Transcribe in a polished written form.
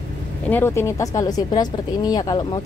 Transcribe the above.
Ini rutinitas kalau zebra seperti ini ya, kalau mau.